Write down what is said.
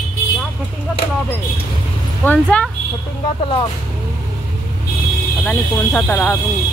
यहाँ खटिंगा तालाब है। कौन सा? खटिंगा तालाब। पता नहीं कौन सा तालाब।